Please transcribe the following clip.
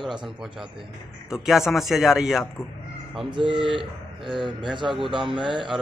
Ration पहुंचाते हैं। तो क्या समस्या जा रही है आपको? हमसे भैंसा गोदाम में।